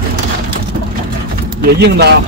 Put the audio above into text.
也硬的。